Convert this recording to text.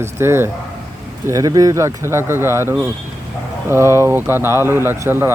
ఇస్తే 8 లక్షలకు గాను ఒక 4 లక్షలు.